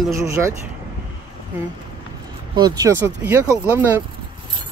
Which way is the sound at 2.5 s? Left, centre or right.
Centre.